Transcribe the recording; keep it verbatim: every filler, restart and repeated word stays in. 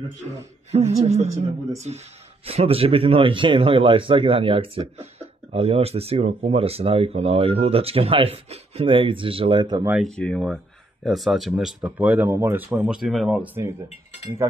Još ima. Vidjet ćemo šta će da bude sutra. Sutra će biti novi game, novi life, svaki dan je akcija. Ali ono što je sigurno, Kumara se navikao na ovaj ludački life, ne više leta, majke i moje. Evo sad ćemo nešto da pojedemo, molim vas, možete vi mene malo da snimite.